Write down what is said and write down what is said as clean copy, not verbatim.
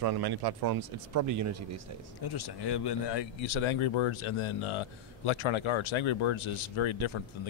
Run on many platforms. It's probably Unity these days. Interesting. And you said Angry Birds and then Electronic Arts. Angry Birds is very different than the